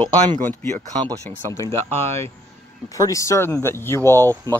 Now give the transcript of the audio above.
I'm going to be accomplishing something that I am pretty certain that you all must